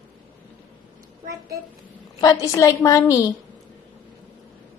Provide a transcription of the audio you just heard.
What is like mommy?